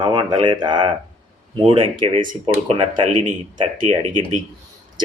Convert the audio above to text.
వండలేదా? మూడంకె వేసి పడుకున్న తల్లిని తట్టి అడిగింది.